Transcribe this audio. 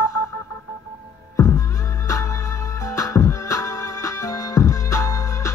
(no speech)